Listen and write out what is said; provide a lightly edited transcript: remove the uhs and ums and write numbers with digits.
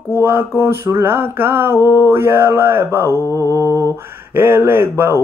Kuakonsulaka o yeleba o Elegba.